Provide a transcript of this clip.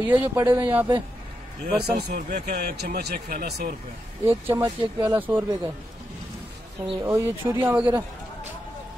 ये जो पड़े हुए हैं यहाँ पे बर्तन 100 रुपये का एक चम्मच एक प्याला 100 रुपये। एक चम्मच एक प्याला 100 रुपये का है। और ये छुरियाँ वगैरह?